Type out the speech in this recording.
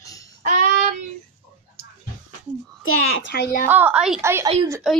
There, Tyler. Oh, are you